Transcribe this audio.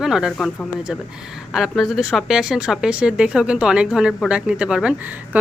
Order confirm হয়ে যাবে। আর আপনারা যদি শপে আসেন, শপে এসে দেখেও কিন্তু অনেক ধরনের প্রোডাক্ট নিতে পারবেন।